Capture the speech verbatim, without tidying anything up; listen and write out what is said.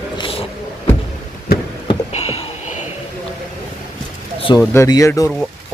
So the rear door.